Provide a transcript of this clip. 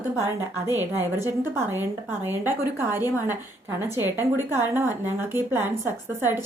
പറയണ്ട. അതേ ഡ്രൈവർ ചേട്ടൻ പറയേണ്ട ഒരു കാര്യമാണ്. കാരണം ചേട്ടൻ കൂടി കാരണമാണ് ഞങ്ങൾക്ക് ഈ പ്ലാൻ സക്സസ് ആയിട്ട്.